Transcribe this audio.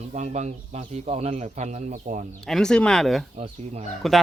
บางทีก็เอานั่นแหละพันธุ์นั้นมาก่อน อันนั้นซื้อมาเหรอ เออซื้อมา คุณตา